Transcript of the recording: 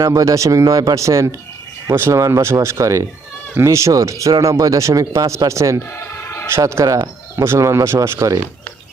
92.9% মুসলমান বসবাস করে। মিশর 94.5% শতকরা মুসলমান বসবাস করে।